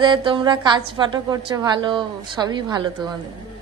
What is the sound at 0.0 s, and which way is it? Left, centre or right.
A woman's voice, centre.